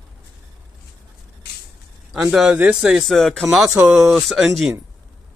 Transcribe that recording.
And this is Komatsu's engine.